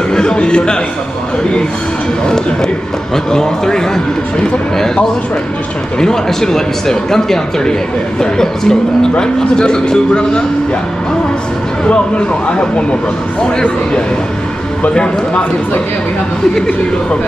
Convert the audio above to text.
Yeah. What? No, I'm 39. Are you 39? Yeah. Oh, that's right. You just turned 39. You know what? I should have let you stay with. Yeah, I'm 38. 38. Let's go with that. Right? Just a two brother? Yeah. Well, no. I have one more brother. Oh, really? Yeah. But not his brother. Yeah, we have a few.